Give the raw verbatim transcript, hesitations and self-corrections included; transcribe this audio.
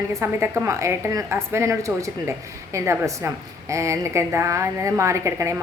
സമയത്തൊക്കെ ഏട്ടൻ ഹസ്ബൻഡ് എന്നോട് ചോദിച്ചിട്ടുണ്ട്, എന്താ പ്രശ്നം, നിനക്ക് എന്താ മാറിക്കിടക്കണേ.